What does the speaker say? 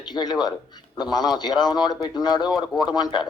చర్చికి వెళ్ళేవారు. ఇప్పుడు మనం శ్రీరామనవాడు పెట్టినాడు వాడు కూటమంటాడు.